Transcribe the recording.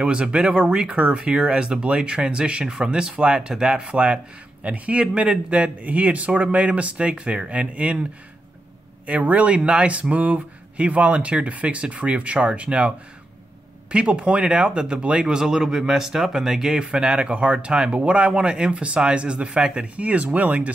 There was a bit of a recurve here as the blade transitioned from this flat to that flat, and he admitted that he had sort of made a mistake there. And in a really nice move, he volunteered to fix it free of charge. Now, people pointed out that the blade was a little bit messed up and they gave Finatic a hard time. But what I want to emphasize is the fact that he is willing to